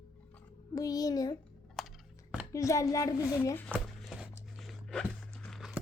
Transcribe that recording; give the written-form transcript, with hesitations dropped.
Bu yeni. Güzeller güzeli.